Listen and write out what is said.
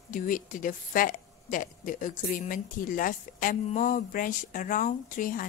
Due to the fact that the agreement Tealive and more branch around